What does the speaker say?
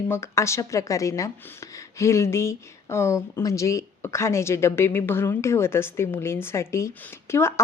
मग अशा प्रकारे ना हेल्दी म्हणजे खाण्याचे डबे मी भरून ठेवत असते मुलींसाठी किंवा.